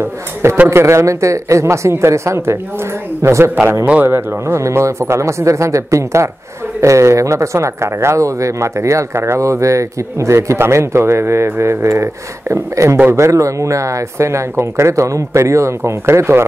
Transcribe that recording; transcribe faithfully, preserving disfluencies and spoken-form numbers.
Es porque realmente es más interesante, no sé, para mi modo de verlo, ¿no? En mi modo de enfocarlo, es más interesante pintar eh, una persona cargado de material, cargado de, equi- de equipamiento, de, de, de, de envolverlo en una escena en concreto, en un periodo en concreto, la